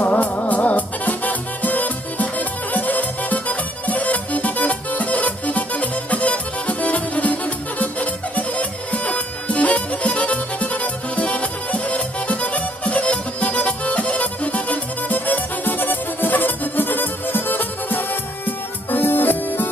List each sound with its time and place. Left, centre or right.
0.0 s music: left